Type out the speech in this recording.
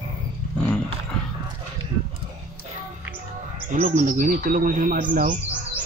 Tulog man ini, tulog man sila maadlaw.